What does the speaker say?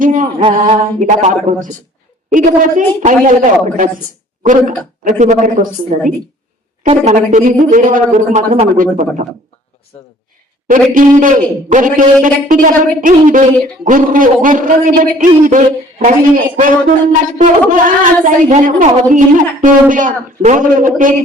ఇలా పాడుకోవచ్చు. ఇకపోతే ఫైనల్ గా ఒక డ్రెస్ గురక ప్రతి ఒక్కరికి వస్తుంది అది. కానీ మనకు తెలియదు, వేరే వాళ్ళ గురక మాత్రం మనం గుర్తుపడతాం. పెట్టిండే గురకే గట్టిగా పెట్టిండే, గుర్రు గుర్రని పెట్టిండే, రైలే పోతున్నట్టుగా సైరన్ మోగినట్టుగా నోరు.